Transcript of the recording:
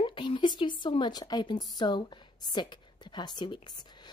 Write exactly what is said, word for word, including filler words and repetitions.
I missed you so much. I've been so sick the past two weeks.